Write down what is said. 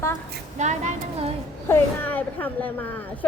ปะ ได้ได้นั่งเลย เคยง่ายไปทำอะไรมา